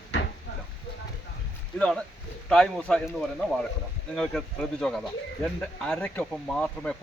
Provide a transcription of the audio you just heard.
ഇതാണ് തായ് മൂസ എന്ന് പറയുന്ന വാഴക്കുല. നിങ്ങൾക്ക് ശ്രദ്ധിച്ചോ കഥ, എന്റെ അരയ്ക്കൊപ്പം മാത്രമേ.